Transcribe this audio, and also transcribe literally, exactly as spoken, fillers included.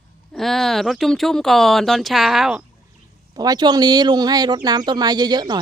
เออรดชุ่มๆก่อนตอนเช้า เพราะว่าช่วงนี้ลุงให้รดน้ำต้นไม้เยอะๆหน่อย